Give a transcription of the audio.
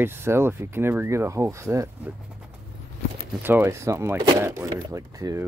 Sell if you can ever get a whole set, but it's always something like that where there's like two.